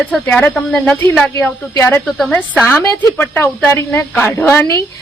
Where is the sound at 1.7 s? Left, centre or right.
Left.